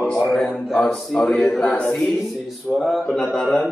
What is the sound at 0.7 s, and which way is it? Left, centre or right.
Speech, centre.